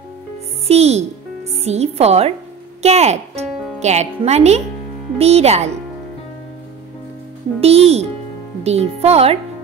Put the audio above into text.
C, C for cat, cat মানে বিড়াল। D, D for